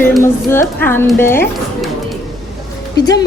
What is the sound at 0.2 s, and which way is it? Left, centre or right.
A woman's voice, centre.